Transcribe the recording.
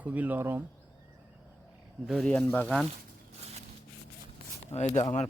খুবই নরম ডোরিয়ান বাগান। ওই তো আমার।